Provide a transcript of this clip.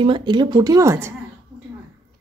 এগুলো পুঁটি মাছ?